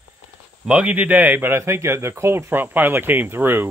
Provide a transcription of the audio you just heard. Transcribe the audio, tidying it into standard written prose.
Muggy today, but I think the cold front finally came through.